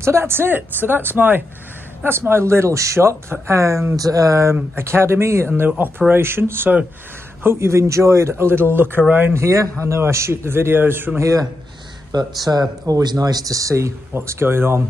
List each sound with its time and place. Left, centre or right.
0.0 s speech: right
3.9 s speech: right
4.7 s speech: right
5.8 s speech: right
7.4 s speech: right
9.0 s speech: centre
9.3 s speech: right
11.1 s a man's voice: right
12.1 s speech: right
14.1 s speech: right